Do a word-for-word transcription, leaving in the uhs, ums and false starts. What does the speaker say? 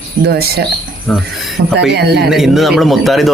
ദോശ. ആ. അപ്പൊ ഇന്ന് ഇന്ന് നമ്മൾ മുത്താറി.